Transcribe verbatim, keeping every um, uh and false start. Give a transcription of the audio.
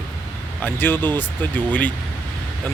അഞ്ച് ദിവസത്തെ ജോലി.